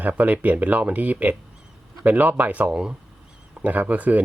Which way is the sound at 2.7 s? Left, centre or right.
Centre.